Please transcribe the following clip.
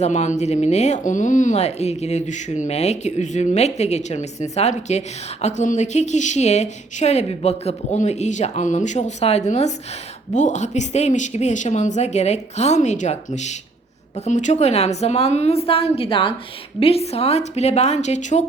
Zaman dilimini onunla ilgili düşünmek, üzülmekle geçirmişsiniz. Halbuki aklımdaki kişiye şöyle bir bakıp onu iyice anlamış olsaydınız bu hapisteymiş gibi yaşamanıza gerek kalmayacakmış. Bakın bu çok önemli. Zamanınızdan giden bir saat bile bence çok.